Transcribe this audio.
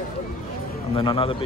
And then another big